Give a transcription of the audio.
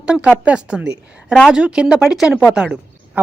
కప్పేస్తుంది. రాజు కింద పడి చనిపోతాడు.